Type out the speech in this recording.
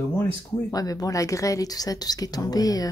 Au moins les secouer. Ouais, mais bon, la grêle et tout ça, tout ce qui est tombé.